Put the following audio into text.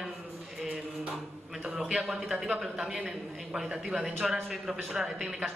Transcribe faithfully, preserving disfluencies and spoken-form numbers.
En, en metodología cuantitativa, pero también en, en cualitativa. De hecho, ahora soy profesora de técnicas.